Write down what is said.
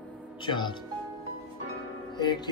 4। एक।